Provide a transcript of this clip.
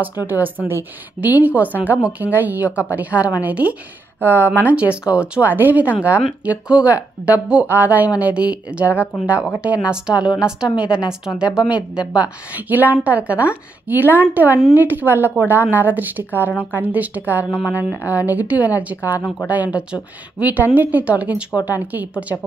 Positivity వస్తుంది. దీనికోసంగా ముఖ్యంగా ఈ యొక్క పరిహారం అనేది మనం చేసుకోవచ్చు. అదేవిధంగా ఎక్కువగా డబ్బు ఆదాయం అనేది జరగకుండా ఒకటే నష్టాలు, నష్టం మీద నష్టం, దెబ్బ మీద దెబ్బ ఇలా అంటారు కదా, ఇలాంటివన్నిటి వల్ల కూడా నరదృష్టి కారణం, కన్దృష్టి కారణం, మన నెగిటివ్ ఎనర్జీ కారణం కూడా ఉండొచ్చు. వీటన్నిటిని తొలగించుకోవటానికి ఇప్పుడు చెప్ప.